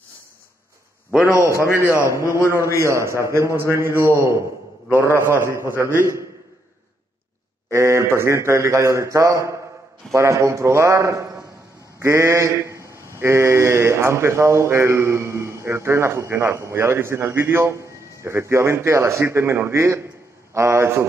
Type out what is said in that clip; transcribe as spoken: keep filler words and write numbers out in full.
Bueno, familia, muy buenos días. Aquí hemos venido los Rafas y José Luis, el presidente del Liga de Chá, para comprobar que eh, ha empezado el, el tren a funcionar. Como ya veréis en el vídeo, efectivamente a las siete menos diez ha hecho.